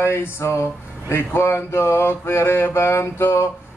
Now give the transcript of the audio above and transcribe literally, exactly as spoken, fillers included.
Eleison, e quando querebanto.